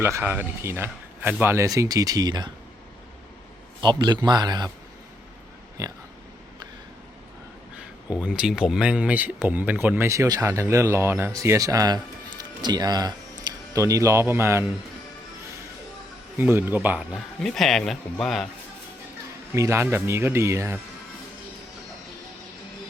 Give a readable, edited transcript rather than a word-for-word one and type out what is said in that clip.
ราคากันอีกทีนะ Advanced Racing GT นะ ออฟลึกมากนะครับ เนี่ย โอ้จริงๆ ผมแม่งไม่ผมเป็นคนไม่เชี่ยวชาญทางเรื่องล้อนะ CHR GR ตัวนี้ล้อประมาณ10,000กว่าบาทนะ ไม่แพงนะ ผมว่ามีร้านแบบนี้ก็ดีนะครับ